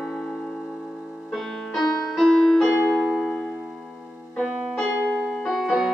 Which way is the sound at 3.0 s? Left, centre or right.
Centre.